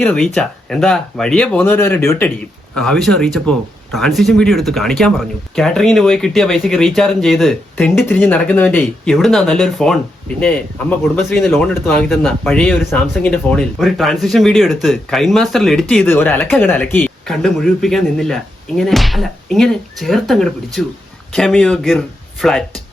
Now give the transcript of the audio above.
റീച്ചാ. എന്താ വഴിയെ പോകുന്നവരെ ഡ്യൂട്ടി അടിക്കും. ആവശ്യം അറിയിച്ചപ്പോ ട്രാൻസിഷൻ വീഡിയോ എടുത്ത് കാണിക്കാൻ പറഞ്ഞു. കാറ്ററിങ്ങിന് പോയി കിട്ടിയ പൈസക്ക് റീചാർജ് ചെയ്ത് തെണ്ടി തിരിഞ്ഞ് നടക്കുന്നവന്റെ എവിടുന്നാ നല്ലൊരു ഫോൺ? പിന്നെ അമ്മ കുടുംബശ്രീന്ന് ലോൺ എടുത്ത് വാങ്ങി തന്ന പഴയ ഒരു സാംസങ്ങിന്റെ ഫോണിൽ ഒരു ട്രാൻസിഷൻ വീഡിയോ എടുത്ത് കൈൻ മാസ്റ്ററിൽ എഡിറ്റ് ചെയ്ത് ഒരു അലക്കങ്ങട് അലക്കി. കണ്ട് മുഴുവിപ്പിക്കാൻ നിന്നില്ല. ഇങ്ങനെ അല്ല, ഇങ്ങനെ ചേർത്തങ്ങട് പിടിച്ചു. കെമിയോ ഗിർ ഫ്ലാറ്റ്.